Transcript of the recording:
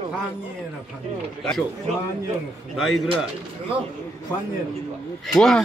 Фанера, фанера. Фанера. Да, игра. Фанера. Ва.